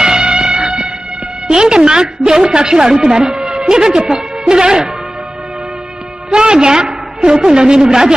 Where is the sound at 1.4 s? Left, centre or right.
Centre.